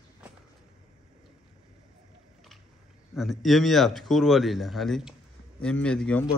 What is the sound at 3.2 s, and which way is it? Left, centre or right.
Speech, centre.